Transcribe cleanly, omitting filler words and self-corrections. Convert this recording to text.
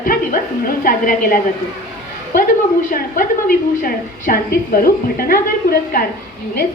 दिवस म्हणून साजरा केला जातो. पद्मभूषण, पद्मविभूषण, शांती स्वरूप भटनागर पुरस्कार, युनेस्को.